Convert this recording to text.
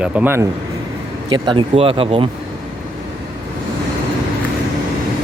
ประมาณ7 ตันกว่าครับผม